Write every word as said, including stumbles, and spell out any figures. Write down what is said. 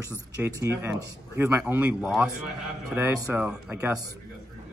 Versus J T, and he was my only loss today, so I guess.